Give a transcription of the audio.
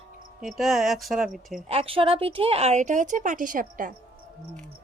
এটা একসরা পিঠে। একসরা পিঠে, আর এটা হচ্ছে পাটিসাপটা।